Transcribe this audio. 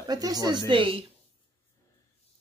But this is the